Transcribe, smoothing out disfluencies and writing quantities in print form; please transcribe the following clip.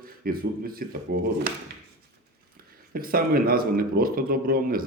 Відсутності такого руху. Так само і назване просто добром не.